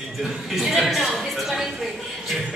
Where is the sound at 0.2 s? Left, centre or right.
Centre.